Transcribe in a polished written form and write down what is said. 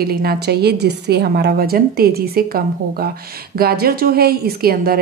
लेना चाहिए, जिससे हमारा वजन तेजी से कम होगा। गाजर जो है इसके अंदर